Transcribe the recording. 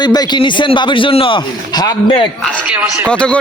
ভাই কি নিচ্ছেন ভাবির জন্য? হাত ব্যাগ। কত?